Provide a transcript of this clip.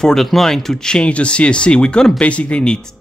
4.9 to change the CSC, we're gonna basically need